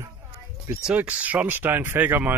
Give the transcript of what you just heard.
Bezirksschornsteinfeger mal.